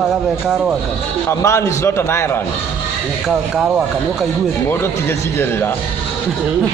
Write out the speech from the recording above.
Gathee ka Rwaka. A man is not an island. Ka Rwaka nĩ ũkaiguĩte. Mũndũ ti gĩcigĩrĩra.